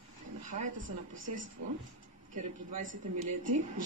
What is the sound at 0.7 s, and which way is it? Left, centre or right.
Speech, right.